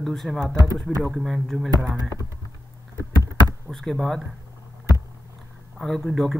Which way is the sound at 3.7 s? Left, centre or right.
Centre.